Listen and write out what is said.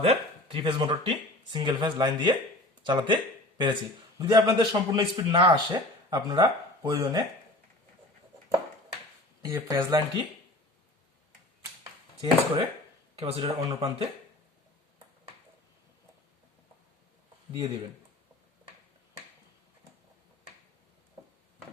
আমাদের three phase মোটরটি single phase line দিয়ে চালাতে পেরেছি। যদি আপনাদের সম্পূর্ণ স্পিড না আসে, আপনারা প্রয়োজনে এই ফেজ লাইনটি চেঞ্জ করে ক্যাপাসিটরের অন্য প্রান্তে দিয়ে দিবেন।